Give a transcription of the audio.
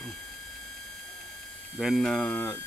Then.